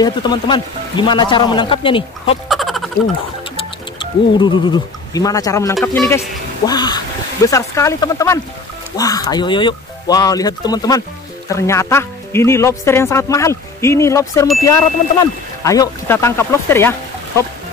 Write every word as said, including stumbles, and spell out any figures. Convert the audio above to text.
Lihat tuh teman-teman, gimana cara menangkapnya nih. Hop. Uh. Uh, duh, duh, duh, duh. Gimana cara menangkapnya nih guys? Wah, besar sekali teman-teman. Wah, ayo, ayo, ayo. Wah, lihat tuh teman-teman. Ternyata ini lobster yang sangat mahal. Ini lobster mutiara teman-teman. Ayo kita tangkap lobster ya. Hop.